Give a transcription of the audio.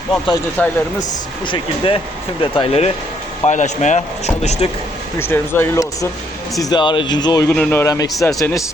Montaj detaylarımız bu şekilde. Tüm detayları paylaşmaya çalıştık. Müşterimize hayırlı olsun. Siz de aracınıza uygun ürünü öğrenmek isterseniz.